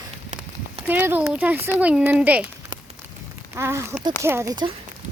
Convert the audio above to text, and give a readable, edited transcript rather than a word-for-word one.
그래도 우산 쓰고 있는데, 아, 어떻게 해야 되죠?